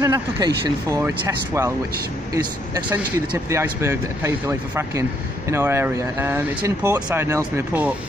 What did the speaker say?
An application for a test well, which is essentially the tip of the iceberg that paved the way for fracking in our area. It's in Portside in Ellesmere Port.